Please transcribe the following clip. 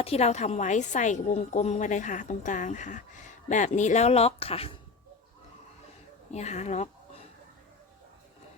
ที่เราทำไว้ใส่วงกลมไว้เลยค่ะ ตรงกลางนะคะ แบบนี้แล้วล็อกค่ะ เนี่ยค่ะล็อก